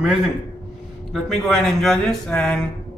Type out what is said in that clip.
Amazing. Let me go and enjoy this and